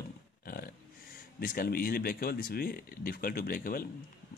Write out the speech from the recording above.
This can be easily breakable, this will be difficult to breakable.